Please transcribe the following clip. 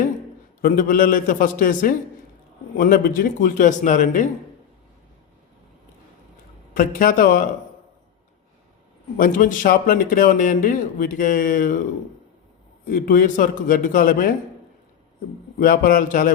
రెండు పిల్లర్లు అయితే ఫస్ట్ వేసి ఉన్న బ్రిడ్జిని కూల్చేస్తున్నారండి. ప్రఖ్యాత మంచి మంచి షాపులన్నీ ఇక్కడే ఉన్నాయండి. వీటికి ఈ 2 ఇయర్స్ వరకు గడ్డు కాలమే, వ్యాపారాలు చాలా.